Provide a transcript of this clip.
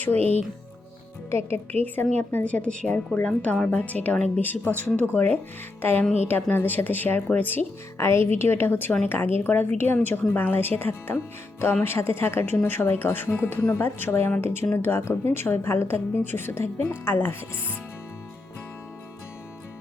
এই একটা ট্রিক্স আমি আপনাদের সাথে শেয়ার করলাম। তো আমার বাচ্চা এটা অনেক বেশি পছন্দ করে, তাই আমি এটা আপনাদের সাথে শেয়ার করেছি। আর এই ভিডিওটা হচ্ছে অনেক আগের করা ভিডিও, আমি যখন বাংলাদেশে থাকতাম। তো আমার সাথে থাকার জন্য সবাইকে অসংখ্য ধন্যবাদ। সবাই আমাদের জন্য দোয়া করবেন, সবাই ভালো থাকবেন, সুস্থ থাকবেন। আল্লাহ হাফেজ।